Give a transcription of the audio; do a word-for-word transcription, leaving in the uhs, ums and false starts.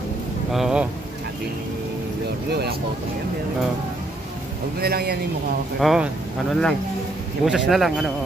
Oo. Sabi ni Yorme, walang kotong yan. Pero Oo. huwag mo na lang yan yung mukha ko. Oo, ano na lang. Boses na lang, ano.